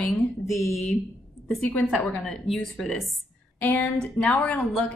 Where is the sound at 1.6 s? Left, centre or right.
Left.